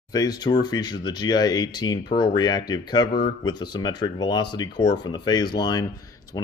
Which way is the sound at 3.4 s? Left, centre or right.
Centre.